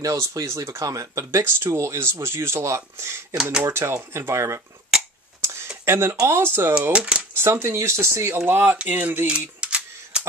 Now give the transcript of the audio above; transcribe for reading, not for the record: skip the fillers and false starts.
Knows, please leave a comment. But Bix tool was used a lot in the Nortel environment. And then also, something you used to see a lot in the